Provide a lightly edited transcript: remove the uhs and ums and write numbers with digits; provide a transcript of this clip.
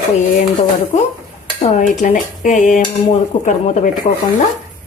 పోయేంత వరకు ఇట్లనే కుక్కర్ మూత పెట్టుకోకుండా.